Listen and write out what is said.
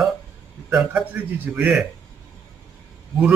일단 카트리지 지그에 물을